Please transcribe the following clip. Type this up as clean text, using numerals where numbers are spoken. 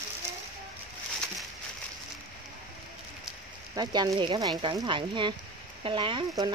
Lá chanh thì các bạn cẩn thận ha, cái lá của nó.